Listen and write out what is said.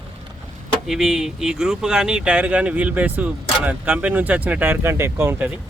ఇవి ఈ గ్రూప్ కానీ టైర్ కానీ వీల్ బేస్ మన కంపెనీ నుంచి వచ్చిన టైర్ కంటే ఎక్కువ ఉంటుంది.